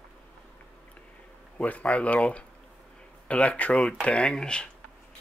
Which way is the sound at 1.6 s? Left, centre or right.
Centre.